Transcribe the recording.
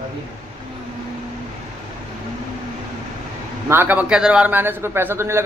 माँ कामाख्या दरबार में आने से कोई पैसा तो नहीं लगा?